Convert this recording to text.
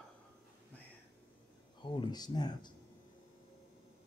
Man, holy snaps.